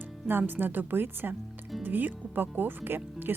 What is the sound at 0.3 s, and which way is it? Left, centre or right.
Speech, right.